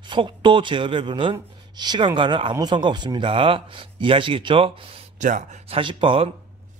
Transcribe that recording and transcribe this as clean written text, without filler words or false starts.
속도 제어 밸브는 시간과는 아무 상관없습니다. 이해하시겠죠? 자, 40번.